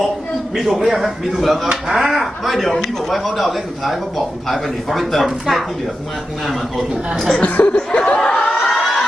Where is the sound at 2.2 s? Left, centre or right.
Centre.